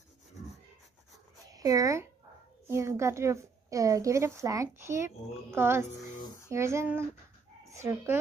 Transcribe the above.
Here you've got to give it a flat shape, because here's a circle.